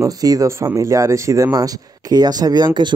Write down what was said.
Conocidos, familiares y demás, que ya sabían que su